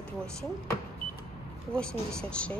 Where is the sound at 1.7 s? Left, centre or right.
Centre.